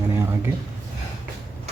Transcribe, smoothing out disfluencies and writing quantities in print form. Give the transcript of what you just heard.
അങ്ങനെ ആകെ.